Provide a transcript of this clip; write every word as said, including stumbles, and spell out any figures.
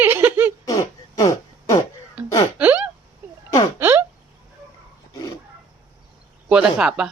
กลัวตะขาบปะ?